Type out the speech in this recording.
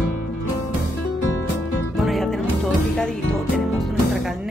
Bueno, ya tenemos todo picadito, tenemos nuestra carne.